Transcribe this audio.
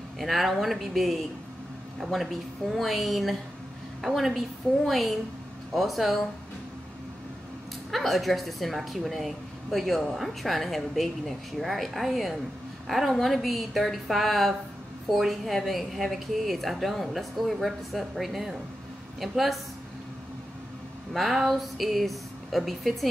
And I don't want to be big. I want to be fine. I want to be fine. Also, I'm going to address this in my Q&A. But yo, I'm trying to have a baby next year. I am. I don't want to be 35, 40 having kids. I don't. Let's go ahead and wrap this up right now. And plus, Miles is be 15.